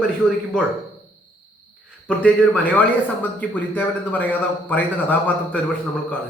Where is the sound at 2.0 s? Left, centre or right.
Centre.